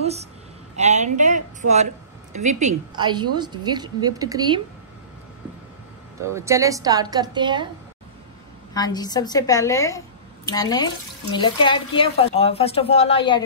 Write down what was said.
And for whipping I used whipped cream. तो चले start करते हैं। हाँ जी, सबसे पहले मैंने मिल्क ऐड किया और first of all I added।